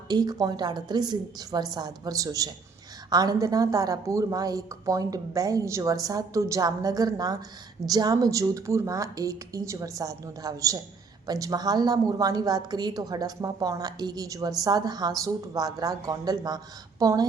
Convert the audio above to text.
1.38 inch વરસાદ વરસ્યો છે. આણંદના તારાપુરમાં 1.2 ઇંચ વરસાદ તો જામનગરના જામજોધપુરમાં 1 ઇંચ વરસાદ નોંધાયો છે. પંચમહાલના મોરવાની વાત કરીએ તો હડફમાં 0.75 ઇંચ વરસાદ, હાંસોટ, વાગરા, ગોંડલમાં પોણા